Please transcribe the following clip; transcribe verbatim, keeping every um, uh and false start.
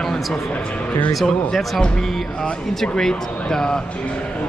And so forth. so Very cool. That's how we uh, integrate the